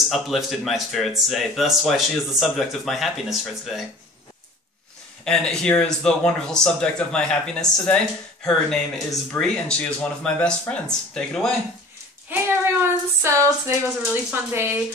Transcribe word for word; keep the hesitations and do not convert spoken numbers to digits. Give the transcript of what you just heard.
Uplifted my spirits today. That's why she is the subject of my happiness for today. And here is the wonderful subject of my happiness today. Her name is Bree, and she is one of my best friends. Take it away. Hey everyone! So today was a really fun day.